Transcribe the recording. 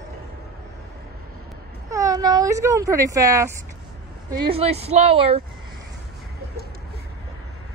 Oh no, he's going pretty fast. They're usually slower.